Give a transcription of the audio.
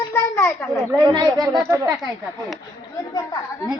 नाही टाकायचं. लय नाही, बेतातच टाकायचा ते.